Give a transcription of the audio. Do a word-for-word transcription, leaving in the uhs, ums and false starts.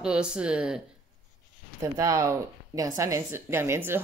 不多是等到两三年之两年之后。